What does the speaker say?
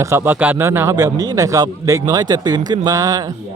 นะครับอากาศหนาวๆแบบนี้นะครับ เด็กน้อยจะตื่นขึ้นมา